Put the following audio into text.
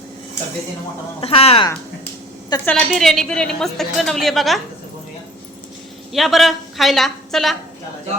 तब्येतीनं मोठा माणूस. हा, तर चला, बिर्याणी बिर्याणी मस्त बनवली आहे बघा. तसं बनवूया. या बरं खायला, चला. चला.